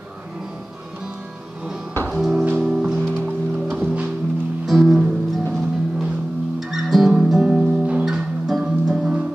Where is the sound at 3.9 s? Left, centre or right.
Centre.